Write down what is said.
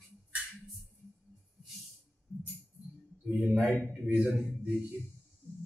तो ये night vision देखिए।